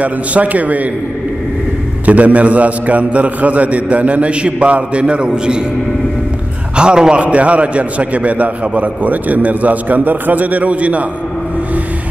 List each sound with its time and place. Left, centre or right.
0.0 s a man's voice: right
2.0 s a man's voice: right
6.8 s a man's voice: centre